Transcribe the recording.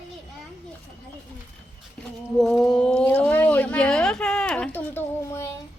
ลิตนะหยิบผลผลิตมา โว้ เยอะค่ะ ลูกตุ่มๆเลย